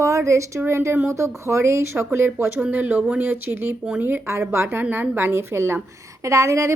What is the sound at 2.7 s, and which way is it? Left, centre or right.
A woman's voice, right.